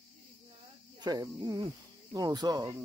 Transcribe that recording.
Cioè, non lo so.